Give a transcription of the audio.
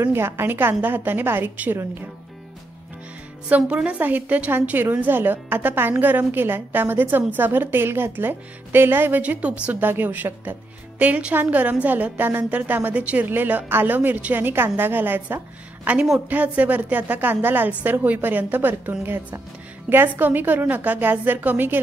घ्या आणि कांदा हाताने बारीक चिरून घ्या. संपूर्ण साहित्य छान चिरून झालं. आता पॅन गरम केलाय, त्यामध्ये चमचाभर तेल घातलंय. तेलाऐवजी तूपसुद्धा घेऊ शकतात. तेल छान गरम झालं, त्यानंतर त्यामध्ये चिरलेलं आलं, मिरची आणि कांदा घालायचा आणि मोठ्या आचेवरती आता कांदा लालसर होईपर्यंत परतून घ्यायचा. गॅस कमी करू नका, गॅस जर कमी केला